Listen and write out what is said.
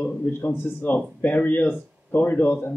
Which consists of barriers, corridors, and